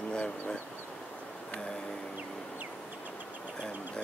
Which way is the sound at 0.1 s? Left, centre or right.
Left.